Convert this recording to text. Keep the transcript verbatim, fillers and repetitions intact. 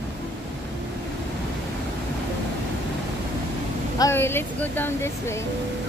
Alright, let's go down this way.